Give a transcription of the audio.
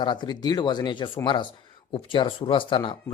रात्री 1:30 वाजण्याच्या सुमारास उपचार सुरू असताना.